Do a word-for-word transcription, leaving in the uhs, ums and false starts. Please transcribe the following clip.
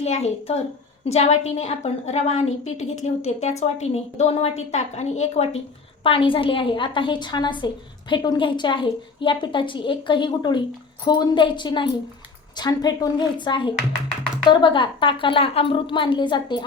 आहे. तर ज्या वाटीने आपण रवा आणि पीठ घेतले होते त्याच वाटीने दोन वाटी ताक आणि एक वाटी पाणी झाले आहे. आता हे छान असे फेटून घ्यायचे आहे. या पिठाची एकही गुटळी होऊन द्यायची नाही, छान फेटून घ्यायचं आहे. तर बघा, ताकाला अमृत मानले जाते.